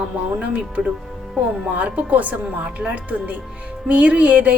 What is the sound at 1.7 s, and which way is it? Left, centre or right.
A woman's voice, right.